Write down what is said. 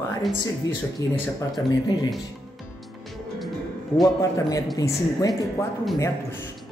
Área de serviço aqui nesse apartamento, hein, gente? O apartamento tem 54 metros.